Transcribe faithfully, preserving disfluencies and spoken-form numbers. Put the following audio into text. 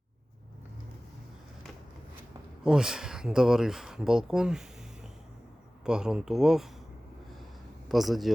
Ось, доварив балкон, погрунтував, позаді.